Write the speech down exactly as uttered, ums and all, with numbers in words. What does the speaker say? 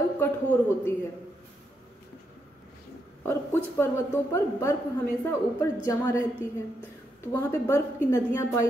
कठोर होती है और कुछ पर्वतों पर बर्फ हमेशा ऊपर जमा रहती है, तो वहाँ पे बर्फ की नदियाँ पाई।